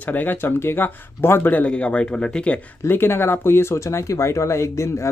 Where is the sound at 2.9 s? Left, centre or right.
Left.